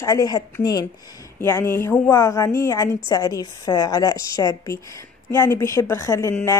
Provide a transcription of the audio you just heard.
عليها اتنين، يعني هو غني عن التعريف علاء الشابي، يعني بيحب الخير للناس.